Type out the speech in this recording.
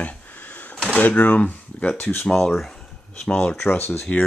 Bedroom, got two smaller trusses here.